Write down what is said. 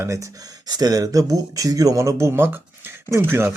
Internet sitelerinde bu çizgi romanı bulmak mümkün.